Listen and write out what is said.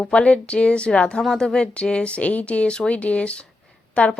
গোপালের ড্রেস, রাধা মাধবের ড্রেস, এই ড্রেস ওই ড্রেস। তারপর।